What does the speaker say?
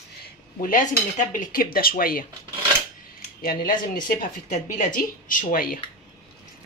ولازم نتبل الكبده شوية، يعني لازم نسيبها في التتبيله دي شوية.